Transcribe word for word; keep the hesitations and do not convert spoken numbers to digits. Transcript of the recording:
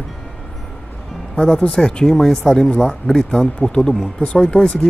Vai dar tudo certinho, amanhã estaremos lá gritando por todo mundo. Pessoal, então esse aqui.